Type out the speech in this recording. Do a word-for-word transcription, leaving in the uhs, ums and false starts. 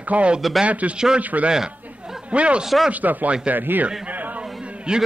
Called the Baptist Church for that. We don't serve stuff like that here. You